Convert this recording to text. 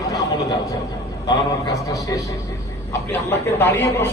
আমলে যাচ্ছেন, দাঁড়ানোর কাজটা শেষ। আপনি আল্লাহকে দাঁড়িয়ে।